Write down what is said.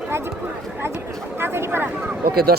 Rajibpur, Rajibpur Kanchrapara. ওকে।